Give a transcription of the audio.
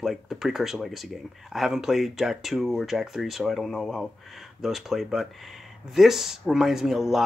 Like the Precursor Legacy game. I haven't played Jak 2 or Jak 3, so I don't know how those play, but this reminds me a lot.